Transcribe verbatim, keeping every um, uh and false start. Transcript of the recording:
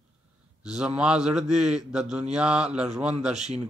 زما زړه دې د دنیا له ژونده شین.